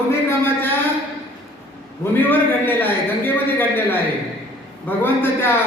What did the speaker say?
ग्रामाच्या भूमीवर घडलेला आहे, गंगेमध्ये घडलेला आहे. भगवंत त्या.